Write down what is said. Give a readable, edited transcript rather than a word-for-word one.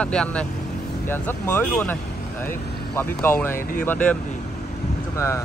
Đèn này, đèn rất mới luôn này. Đấy, quả bi cầu này đi ban đêm thì nói chung là.